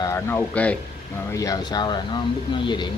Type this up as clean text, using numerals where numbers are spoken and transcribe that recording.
Nó ok. Mà bây giờ sau là nó không biết nó dây điện.